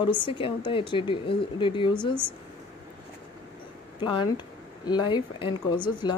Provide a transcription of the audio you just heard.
और उससे क्या होता है, it reduces plant life and causes.